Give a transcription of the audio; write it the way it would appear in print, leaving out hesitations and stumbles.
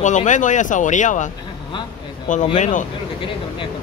Por lo menos ella saboreaba. Ajá, por lo menos. Yo lo que quería que venía.